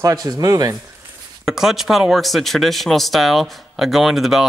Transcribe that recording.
Clutch is moving. The clutch pedal works the traditional style of going to the bell.